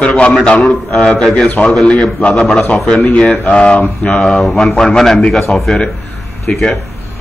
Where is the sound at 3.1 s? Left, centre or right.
Left.